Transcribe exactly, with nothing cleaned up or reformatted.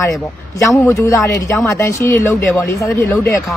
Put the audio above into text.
တယ်ပေါ့။ဒီကျောင်းဖွင့်ဖို့ကြိုးစားတယ်ဒီကျောင်းမှာသန့်ရှင်းရေးလုပ်တယ်ပေါ့လေ။စသဖြင့်လုပ်တဲ့အခါ။